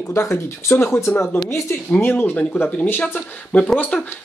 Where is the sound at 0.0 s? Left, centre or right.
Left.